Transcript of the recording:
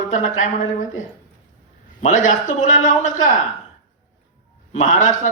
बोलताना काय म्हणाले माहितीये? मला जास्त बोलायला लावू नका. महाराष्ट्रात.